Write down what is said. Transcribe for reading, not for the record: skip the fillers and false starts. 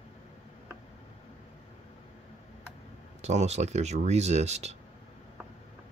It's almost like there's resist.